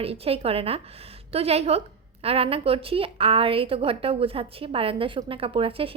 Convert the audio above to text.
ইচ্ছাই করে না। তো যাই হোক, রান্না করছি আর এই তো ঘরটাও গুছাচ্ছি, বারান্দায় শুকনা কাপড় আছে।